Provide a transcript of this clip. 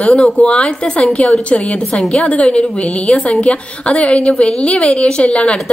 നോക്കൂ, ആദ്യത്തെ സംഖ്യ ഒരു ചെറിയത് സംഖ്യ, അത് കഴിഞ്ഞൊരു വലിയ സംഖ്യ, അത് കഴിഞ്ഞ് വലിയ വേരിയേഷനിലാണ് അടുത്ത.